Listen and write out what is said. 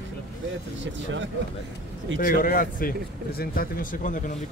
Prego ragazzi, presentatevi un secondo che non vi